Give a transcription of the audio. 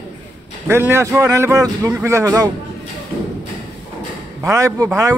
Bell নিয়ে আসো, আর নাহলে পরে লুঙ্গি খুলে আসো, যাও। ভাড়ায়।